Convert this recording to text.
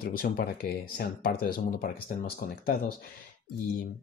Contribución para que sean parte de su mundo, para que estén más conectados. Y